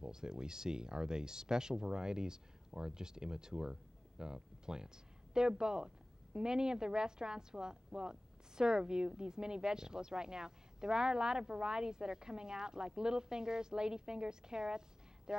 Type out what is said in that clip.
That we see, are they special varieties or just immature plants? They're both. Many of the restaurants will serve you these mini vegetables right now. There are a lot of varieties that are coming out, like little fingers, lady fingers, carrots. There